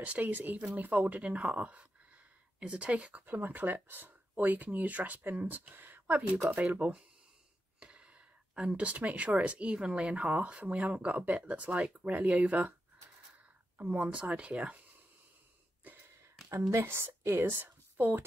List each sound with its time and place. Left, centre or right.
0.0 s speech: centre
13.7 s speech: centre
15.8 s a sound: right
16.8 s speech: right